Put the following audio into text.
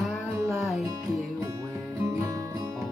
I like it when you